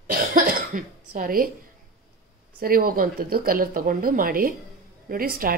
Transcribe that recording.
ಸಾರಿ, ಸರಿ ಹೋಗುವಂಥದ್ದು ಕಲರ್ ತಗೊಂಡು ಮಾಡಿ. ನೋಡಿ, ಸ್ಟಾರ್ಟ್.